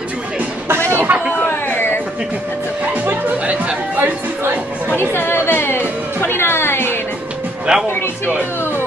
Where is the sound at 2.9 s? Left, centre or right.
Right.